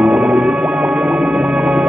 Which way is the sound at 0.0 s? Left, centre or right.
Right.